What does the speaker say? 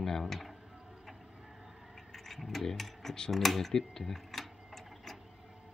Nào đó để Sony hay Tít.